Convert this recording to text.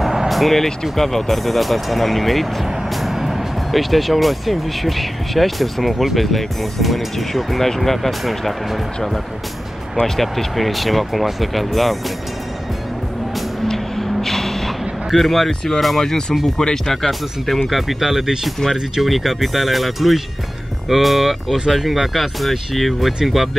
Unele știu că aveau, dar de data asta n-am nimerit. Ăștia și-au luat sandvișuri și aștept să mă holbez la ei cum o să mănânce și eu când ajung acasă. Nu știu dacă mănânc ceva, dacă mă așteaptă și pe mine cineva cu o masă caldă, da, nu cred. Câr Mariusilor, am ajuns în București acasă, suntem în capitală, deși cum ar zice unii capitala e la Cluj. O să ajung acasă și vă țin cu update.